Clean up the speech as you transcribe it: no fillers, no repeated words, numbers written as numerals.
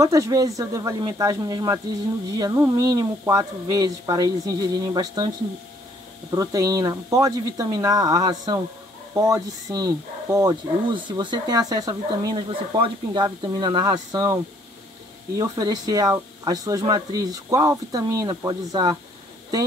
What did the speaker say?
Quantas vezes eu devo alimentar as minhas matrizes no dia? No mínimo 4 vezes, para eles ingerirem bastante proteína. Pode vitaminar a ração? Pode sim, pode. Use. Se você tem acesso a vitaminas, você pode pingar vitamina na ração e oferecer às suas matrizes. Qual vitamina pode usar?